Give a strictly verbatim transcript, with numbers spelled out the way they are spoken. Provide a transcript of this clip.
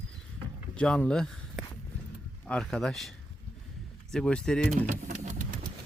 Canlı arkadaş. Size göstereyim dedim.